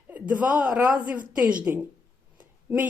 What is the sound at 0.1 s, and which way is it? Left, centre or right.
A woman's voice, centre.